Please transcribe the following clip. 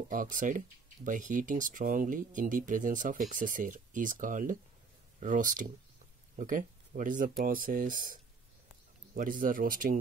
Oxide by heating strongly in the presence of excess air is called roasting. Okay, what is the process? What is the roasting?